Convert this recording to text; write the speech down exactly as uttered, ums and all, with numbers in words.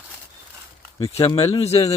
Mükemmelin üzerinde.